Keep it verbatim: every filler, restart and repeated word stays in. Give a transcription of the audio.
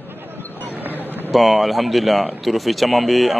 Bon, alhamdulillah, trophée caman bɛ.